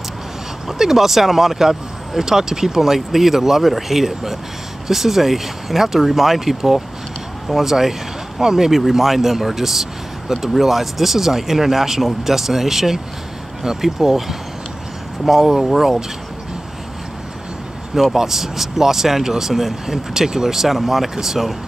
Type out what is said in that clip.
One thing about Santa Monica, I've talked to people and like they either love it or hate it, but this is a, and I have to remind people, the ones I, well, maybe remind them or just let them realize this is an international destination. People from all over the world know about Los Angeles and then in particular Santa Monica. So.